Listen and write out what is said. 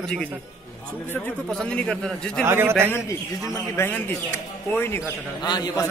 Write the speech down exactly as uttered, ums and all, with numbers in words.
सब्जी के लिए। सूखी सब्जी कोई पसंद ही नहीं करता था। जिस दिन बन गई बैंगन की, जिस दिन बन गई बैंगन की, कोई नहीं खाता था। हाँ, ये।